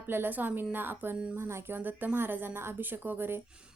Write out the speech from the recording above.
आपल्याला स्वामींना आपण म्हणा किंवा दत्त महाराजांना अभिषेक वगैरे.